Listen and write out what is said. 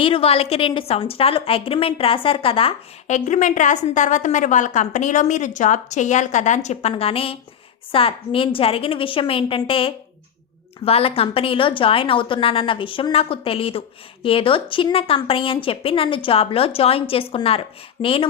మీరు వాళ్ళకి 2 సంవత్సరాలు అగ్రిమెంట్ రాశారు కదా, అగ్రిమెంట్ రాసిన తర్వాత మరి వాళ్ళ కంపెనీలో మీరు జాబ్ చేయాలి కదా అని చెప్పాను. కానీ సార్, నేను జరిగిన విషయం ఏంటంటే వాళ్ళ కంపెనీలో జాయిన్ అవుతున్నానన్న విషయం నాకు తెలీదు. ఏదో చిన్న కంపెనీ అని చెప్పి నన్ను జాబ్లో జాయిన్ చేసుకున్నారు. నేను.